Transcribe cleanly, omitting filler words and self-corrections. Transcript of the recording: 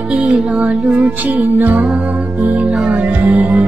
Ib lo lus tsis hnov ib lo li.